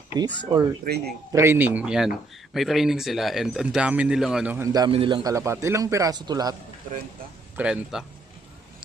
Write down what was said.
Practice or Training. Training, yan. May training sila and ang dami nilang ano, ang dami nilang kalapati. Ilang piraso to lahat? 30. 30.